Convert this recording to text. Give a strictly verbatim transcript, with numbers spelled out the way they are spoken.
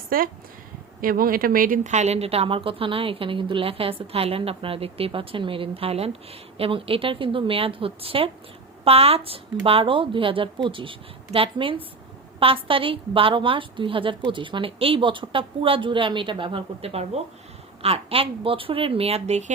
এবং এটা made in Thailand, এটা আমার কথা না, এখানে কিন্তু লেখা আছে থাইল্যান্ড, আপনারা দেখতেই পাচ্ছেন মেড ইন থাইল্যান্ড। এবং এটার কিন্তু মেয়াদ হচ্ছে পাঁচ বারো দুই হাজার পঁচিশ, that means পাঁচ তারিখ বারো মাস দুই হাজার পঁচিশ, মানে এই বছরটা পুরা জুড়ে আমি এটা ব্যবহার করতে পারবো। আর এক বছরের মেয়াদ দেখে।